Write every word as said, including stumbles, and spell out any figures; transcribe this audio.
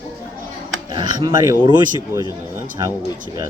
아, 한 마리 오롯이 구워주는 장어구이집에.